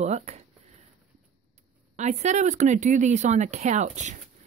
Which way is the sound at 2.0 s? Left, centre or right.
Right.